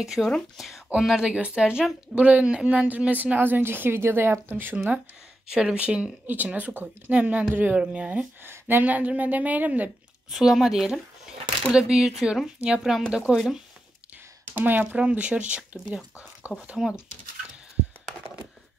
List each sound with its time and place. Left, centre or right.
0.0 s speech: centre
1.2 s speech: centre
2.1 s speech: right
4.7 s speech: right
6.2 s speech: right
7.5 s speech: right
7.8 s speech: right
8.4 s speech: right
8.8 s speech: right
10.3 s speech: centre
14.1 s a sound: right
15.0 s speech: right
16.7 s speech: centre